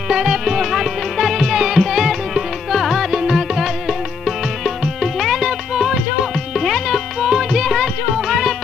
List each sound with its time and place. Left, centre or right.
0.1 s music: centre
0.6 s music: centre
3.1 s music: centre
3.3 s music: centre
6.5 s music: centre